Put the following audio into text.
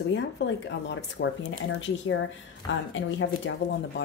We have like a lot of Scorpion energy here, and we have the Devil on the bottom.